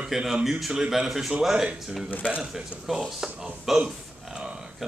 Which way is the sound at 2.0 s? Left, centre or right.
Left.